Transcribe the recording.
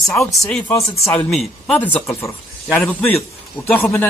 99.9% ما بتزق الفرخ، يعني بتبيض وبتاخذ منها.